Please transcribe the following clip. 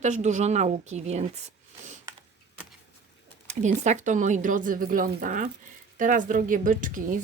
Też dużo nauki, więc tak to, moi drodzy, wygląda. Teraz, drogie byczki,